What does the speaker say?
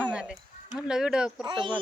म्हणाले. म्हणलं व्हिडिओ पुरतं बोल.